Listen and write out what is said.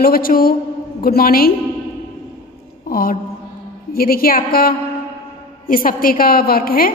Hello बच्चों, good morning. और ये देखिए आपका इस हफ्ते का वर्क है।